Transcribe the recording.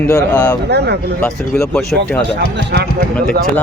সুন্দর বাছুরগুলো 65,000 আমরা দেখছিলাম।